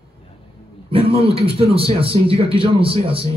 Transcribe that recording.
Mi hermano, que usted não seja assim, diga que já não seja assim.